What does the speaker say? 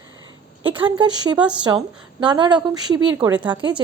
এখানকার সেবাশ্রম নানা রকম শিবির করে থাকে।